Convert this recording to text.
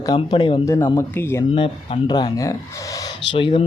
Company வந்து நமக்கு என்ன பண்ணுறாங்க, ஸோ இது.